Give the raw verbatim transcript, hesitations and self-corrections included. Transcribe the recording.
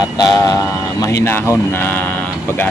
At uh, mahinahon na pag